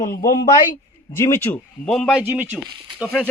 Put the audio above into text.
Bombay Jimmy Choo, Bombay Jimmy Choo. তো friends.